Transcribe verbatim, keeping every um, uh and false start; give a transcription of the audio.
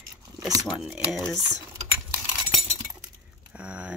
This one is uh,